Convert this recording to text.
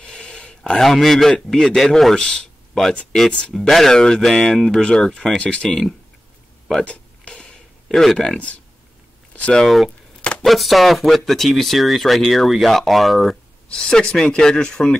I don't mean to be a dead horse, but it's better than Berserk 2016. But it really depends. So, let's start off with the TV series right here. We got our six main characters from the